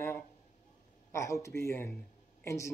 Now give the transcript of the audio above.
Now, I hope to be an engineer.